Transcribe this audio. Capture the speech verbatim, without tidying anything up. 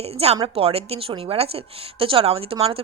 যে আমরা পরের দিন শনিবার আছে, তো চলো আমাদের তো মানতের।